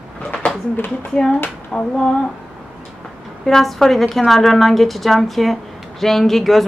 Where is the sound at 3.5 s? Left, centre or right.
Centre.